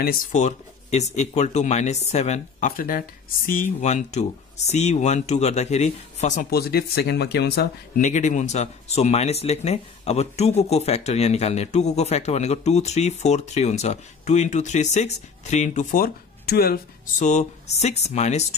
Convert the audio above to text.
Minus 4 is equal to minus 7. After that C12, C12 गर्दाखेरि फर्स्टमा positive, सेकेन्डमा के हुन्छ? नेगेटिभ हुन्छ। सो माइनस लेख्ने। अब 2 को कोफ्याक्टर यहाँ निकाल्ने। 2 को कोफ्याक्टर भनेको 2 3 4 3 हुन्छ। 2 into 3 6, 3 into 4 12। So 6 minus.